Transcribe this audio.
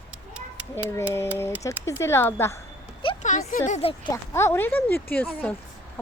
Evet, çok güzel oldu. Parkta döküyor. Aa, oraya da mı döküyorsun? Evet.